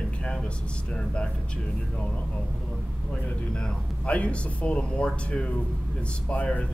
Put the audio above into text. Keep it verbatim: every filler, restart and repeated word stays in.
Canvas is staring back at you and you're going, uh-oh, what am I, what am I gonna do now? I use the photo more to inspire.